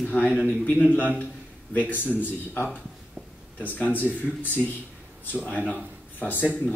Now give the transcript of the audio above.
Hainen im Binnenland wechseln sich ab. Das Ganze fügt sich zu einer facettenreichen.